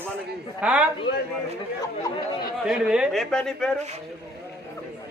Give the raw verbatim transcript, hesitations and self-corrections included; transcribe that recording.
ఆ? ఏంటిది? ఏ పేరు నీ పేరు?